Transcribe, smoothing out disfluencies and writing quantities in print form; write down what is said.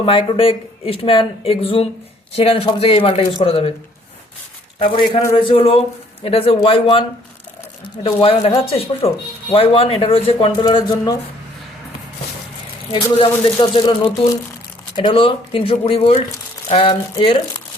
Microtek, Eastman, এক্সুম, সেখানে সব জায়গায় এই মালটা ইউজ করা যাবে। তারপরে এখানে রয়েছে হলো, এটা হচ্ছে Y1, এটা Y1 দেখা যাচ্ছে স্পষ্ট, Y1, এটা রয়েছে কন্ট্রোলারের জন্য। এগুলো যেমন দেখতে পাচ্ছ এগুলো নতুন, এটা হলো 320 ভোল্ট এর।